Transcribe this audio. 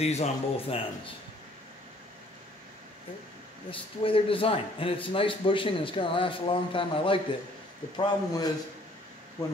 These on both ends. That's the way they're designed. And it's nice bushing and it's going to last a long time. I liked it. The problem was when